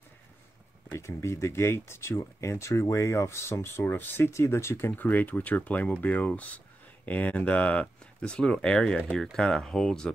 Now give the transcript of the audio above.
It can be the gate to entryway of some sort of city that you can create with your Playmobils. And this little area here kind of holds a